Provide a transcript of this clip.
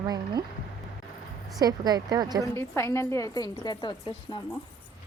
సేఫ్గా అయితే వచ్చేసి ఫైనల్లీ అయితే ఇంటికైతే వచ్చేసినాము.